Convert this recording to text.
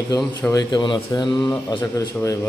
সবাই কেমন আছেন? আশা করি সবাই।